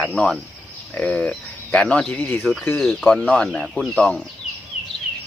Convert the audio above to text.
ากนอน การนอนที่ดีที่สุดคือก่อนนอนน่ะคุณต้อง